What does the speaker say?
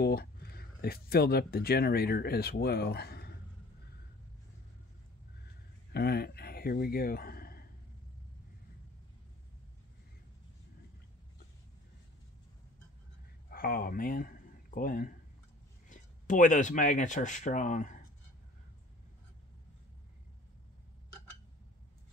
They filled up the generator as well. All right, here we go. Oh man, Glenn. Boy, those magnets are strong.